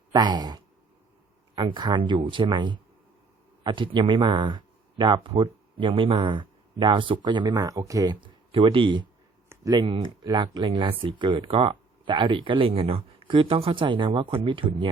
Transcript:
แต่ อังคารอยู่ใช่ไหม อาทิตย์ยังไม่มา ดาวพุธยังไม่มา ดาวศุกร์ก็ยังไม่มา โอเค ถือว่าดี เล็งลักเล็งราศีเกิดก็แต่อริก็เล็งอะเนาะคือต้องเข้าใจนะว่าคนมิถุนเนี่ย